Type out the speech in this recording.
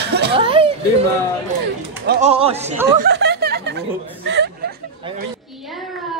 What? Oh, shit. Kiara.